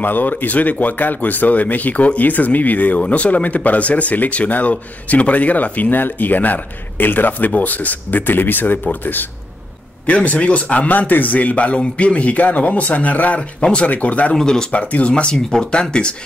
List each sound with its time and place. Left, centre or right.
0.0 s speech: left
10.0 s a man's voice: left
14.3 s speech: centre
14.7 s a man's voice: left
15.3 s speech: centre